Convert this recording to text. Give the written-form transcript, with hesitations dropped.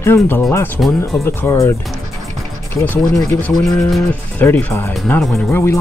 And the last one of the card. Give us a winner, give us a winner. 35. Not a winner. Well, we